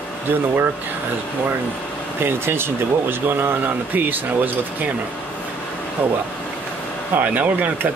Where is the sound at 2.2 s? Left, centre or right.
Right.